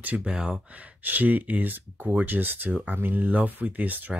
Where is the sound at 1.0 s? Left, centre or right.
Right.